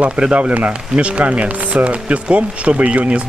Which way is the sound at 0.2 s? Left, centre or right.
Right.